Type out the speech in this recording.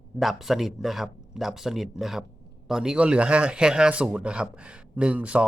ดับสนิทนะครับ ดับสนิทนะครับ ตอนนี้ก็เหลือแค่ 5 สูตรนะครับ 1 2